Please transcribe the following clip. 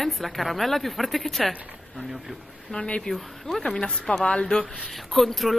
La caramella più forte che c'è. Non ne ho più. Non ne hai più. Come cammina spavaldo contro